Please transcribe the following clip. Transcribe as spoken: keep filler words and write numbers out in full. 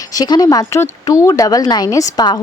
সেখানে মাত্র two double নাইনে স্পা।